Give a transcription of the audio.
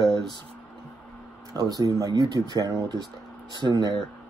Because I was leaving my YouTube channel just sitting there.